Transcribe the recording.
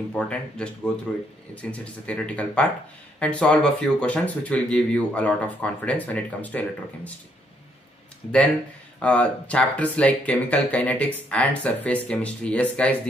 Important, just go through it since it is a theoretical part, and solve a few questions which will give you a lot of confidence when it comes to electrochemistry. Then chapters like chemical kinetics and surface chemistry. Yes guys,